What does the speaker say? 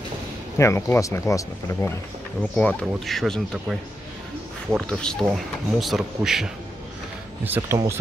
Не, ну классно, классно, по-любому. Эвакуатор. Вот еще один такой Ford F100. Мусор куча. Если кто мусор.